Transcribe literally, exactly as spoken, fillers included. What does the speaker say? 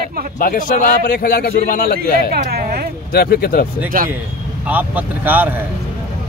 बागेश्वर बाबा पर एक हजार का जुर्माना लग गया है ट्रैफिक की तरफ से। देखिए, आप पत्रकार हैं।